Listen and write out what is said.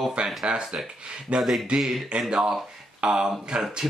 Fantastic. Now, they did end up kind of